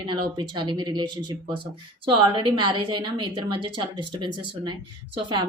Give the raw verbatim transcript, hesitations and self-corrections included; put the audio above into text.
ఎలా ఒప్పించాలి మీ రిలేషన్షిప్ కోసం. So already marriage అయినా మీ ఇద్దరి మధ్య చాలా డిస్టర్బెన్సెస్ ఉన్నాయి. So family.